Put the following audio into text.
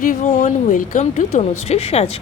Everyone, welcome to Tanushree.